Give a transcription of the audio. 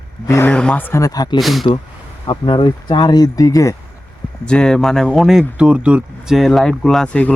বিলের মাঝখানে থাকলে কিন্তু আপনার ওই চারিদিকে যে মানে অনেক দূর দূর যে লাইটগুলো আছে এগুলো।